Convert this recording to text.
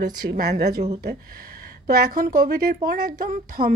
করেছি বান্দ্রা জুহুতে। তো এখন কোভিডের পর একদম।